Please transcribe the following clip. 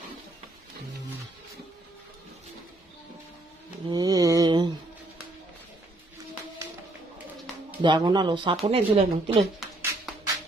Ndak ngono lho, sapune ndi lho, iki lho.